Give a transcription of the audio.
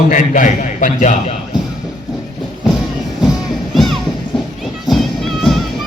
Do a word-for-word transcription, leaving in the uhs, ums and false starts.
And Guide, Punjab.